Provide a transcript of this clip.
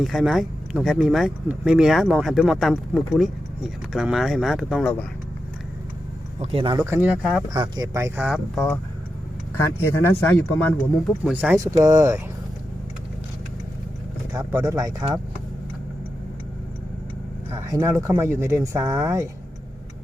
มีใครไหมน้องแคทมีไหมไม่มีนะ มองหันไปมองตามมือครูนี้นี่กำลังมาเห็นไหมต้องระวัง โอเคหลังรถคันนี้นะครับโอเคไปครับ พอ คานเอทางด้านซ้ายอยู่ประมาณหัวมุมปุ๊บหมุนซ้ายสุดเลย นี่ครับปล่อยรถไหลครับ ให้หน้ารถเข้ามาอยู่ในเลนซ้าย